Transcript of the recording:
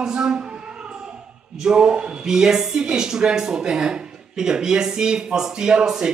जो बीएससी के स्टूडेंट्स होते हैं, ठीक है, BSc first year और।